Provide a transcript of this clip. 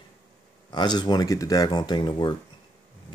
I just want to get the daggone thing to work.